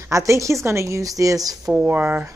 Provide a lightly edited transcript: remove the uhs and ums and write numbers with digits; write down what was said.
I think he's going to use this for